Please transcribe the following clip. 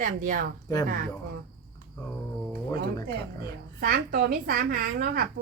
ต้มเดียว แต้มเดียว ค่ะ โอ้ยจะแม่นคัก แต้มเดียว สามตัวมีสามหางเนาะค่ะ